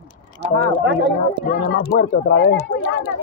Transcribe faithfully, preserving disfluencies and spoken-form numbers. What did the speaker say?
Viene, viene más fuerte otra vez.